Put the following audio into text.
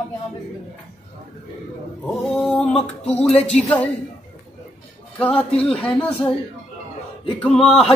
ओ मकतूल जिगर कातिल है नजर, एक माह।